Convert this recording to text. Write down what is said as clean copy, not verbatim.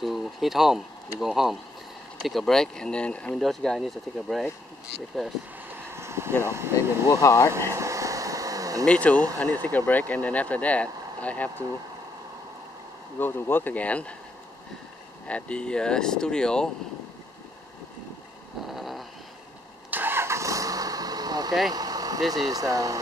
To hit home, you go home, take a break, and then, I mean, those guys need to take a break because, you know, they will work hard, and me too. I need to take a break, and then after that I have to go to work again at the studio. Okay, this is.